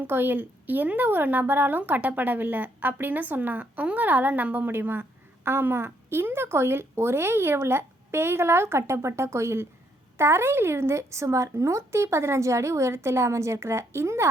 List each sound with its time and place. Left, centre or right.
0.0 s a woman's voice: right